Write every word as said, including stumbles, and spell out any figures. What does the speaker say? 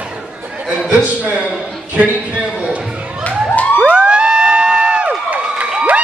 And this man, Kenny Campbell.